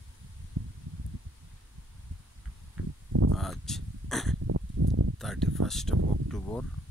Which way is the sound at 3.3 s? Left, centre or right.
Centre.